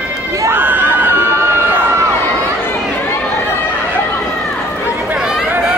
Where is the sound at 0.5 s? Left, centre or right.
Right.